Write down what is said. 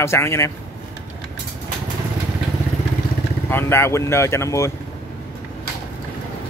Xăng nha anh em. Honda Winner 150.